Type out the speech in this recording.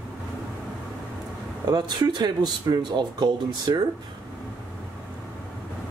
About 2 tablespoons of golden syrup.